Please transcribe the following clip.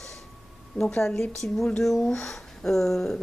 Donc là, les petites boules de houx.